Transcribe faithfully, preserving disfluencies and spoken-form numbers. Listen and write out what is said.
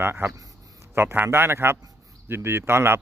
ครับ สอบถามได้นะครับ ยินดีต้อนรับ